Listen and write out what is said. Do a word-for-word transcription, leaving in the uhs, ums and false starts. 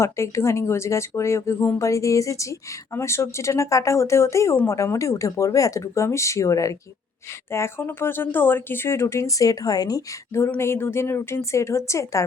ঘরটা একটুখানি গোছগাছ করে ওকে ঘুম পাড়িয়ে দিয়ে এসেছি। আমার সবজিটা না কাটা হতে হতেই ও মোটামুটি উঠে পড়বে, এতটুকু আমি শিওর আর কি। তো এখনও পর্যন্ত ওর কিছুই রুটিন সেট হয়নি। ধরুন এই দুদিন রুটিন সেট হচ্ছে, তার।